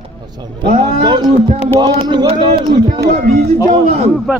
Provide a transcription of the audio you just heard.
Үлкен болғанын, үлкен бизи чалган.